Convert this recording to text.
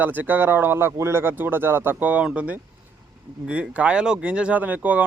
చాలా చిక్కగా రావడం వల్ల కూలీల ఖర్చు కూడా చాలా తక్కువగా ఉంటుంది. కాయలో గింజ శాతం ఎక్కువగా.